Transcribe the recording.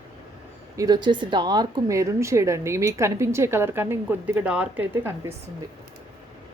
ఇది వచ్చేసి dark maroon shade అండి. మీకు కనిపించే కలర్ కన్నా ఇంకొద్దిగా డార్క్ అయితే కనిపిస్తుంది.